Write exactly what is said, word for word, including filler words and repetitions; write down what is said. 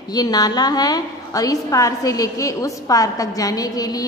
ये नाला है और इस पार से लेके उस पार तक जाने के लिए।